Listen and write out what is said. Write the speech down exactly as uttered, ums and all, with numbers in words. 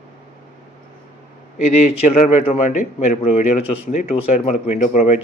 ఇది children bedroom అండి. మీరు ఇప్పుడు వీడియోలో చూస్తుంది. టూ సైడ్ మనకు విండో ప్రొవైడ్.